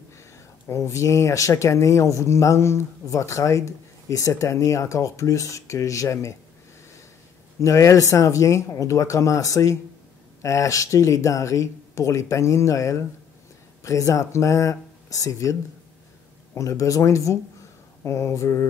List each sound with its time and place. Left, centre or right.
0.7 s speech: left
7.6 s speech: left
16.5 s speech: left